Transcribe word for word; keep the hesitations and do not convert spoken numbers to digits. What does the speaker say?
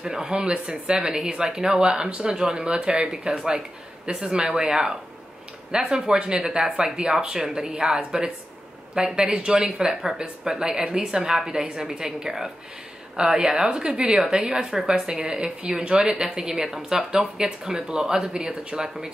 Been homeless since seven, and he's like, you know what, I'm just gonna join the military because like this is my way out. That's unfortunate that that's like the option that he has, but it's like that he's joining for that purpose, but like at least I'm happy that he's gonna be taken care of. Uh, yeah, that was a good video. Thank you guys for requesting it. If you enjoyed it, definitely give me a thumbs up. Don't forget to comment below other videos that you like for me.